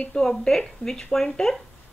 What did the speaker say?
To update which pointer?